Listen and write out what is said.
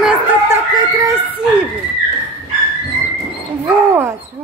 У нас тут такой красивый. Вот.